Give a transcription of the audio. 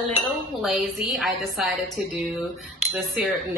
A little lazy, I decided to do the syrup.